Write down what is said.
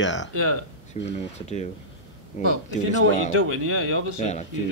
Yeah. If you know what to do. Well, if you know what you're doing, yeah, obviously. Yeah, like you